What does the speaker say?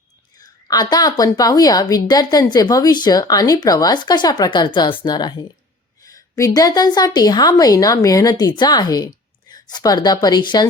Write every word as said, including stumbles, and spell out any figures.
आता आपण पाहूया विद्यार्थ्यांचे भविष्य आणि प्रवास कशा प्रकारचा असणार आहे. विद्यार्थ्यांसाठी हा महिना मेहनतीचा आहे. स्पर्धा परीक्षां.